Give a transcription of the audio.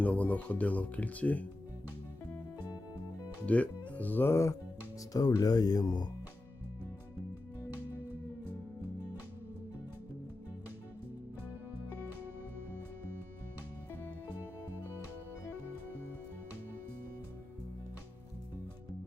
Воно ходило в кільці, де заставляємо.